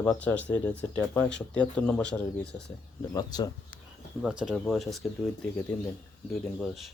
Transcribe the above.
বাচ্চা আসছে, এটা হচ্ছে ট্যাপা 173 নম্বর সারের বীজ আছে। বাচ্চাটার বয়স আজকে 2 থেকে 3 দিন, 2 দিন বয়স।